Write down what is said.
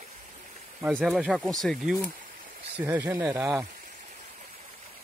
Mas ela já conseguiu se regenerar.